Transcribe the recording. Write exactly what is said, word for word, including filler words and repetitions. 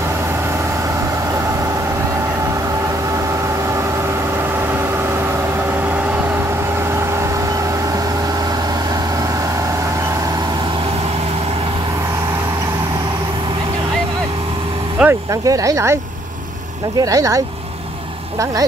Ơi, đằng kia đẩy lại. Đằng kia đẩy lại. Đằng đẩy.